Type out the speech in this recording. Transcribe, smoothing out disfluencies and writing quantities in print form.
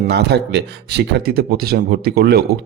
না থাকলে শিক্ষার্থীদের প্রতিষ্ঠানে ভর্তি করলেও উক্ত।